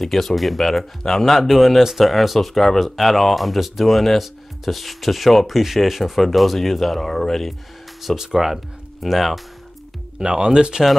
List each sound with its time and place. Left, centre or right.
0.0 s speech: centre
8.2 s speech: centre
10.1 s speech: right